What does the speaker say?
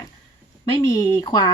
ไม่มีความ